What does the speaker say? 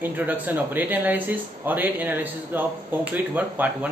Introduction of rate analysis और rate analysis of concrete work part 1।